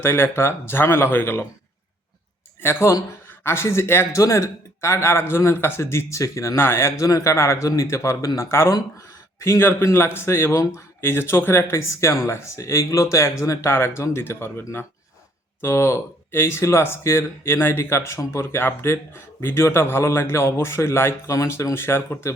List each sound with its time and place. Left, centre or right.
0.0 s speech: left
2.6 s speech: left